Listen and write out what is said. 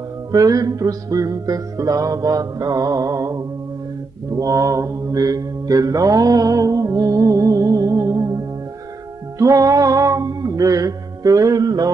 pentru sfântă slava Ta. Doamne, Te laud, Doamne, Te laud.